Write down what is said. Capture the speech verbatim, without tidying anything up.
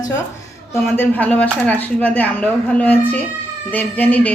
আছো? তোমাদের ভালোবাসার আশীর্বাদে আমরাও ভালো আছি। দেবযানী।